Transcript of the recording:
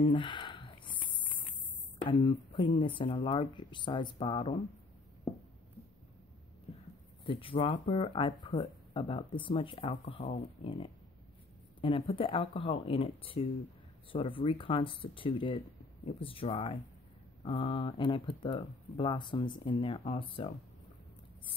I'm putting this in a large size bottle. The dropper, I put about this much alcohol in it. And I put the alcohol in it to sort of reconstitute it. It was dry. And I put the blossoms in there also.